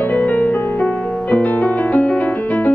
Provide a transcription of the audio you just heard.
(no speech)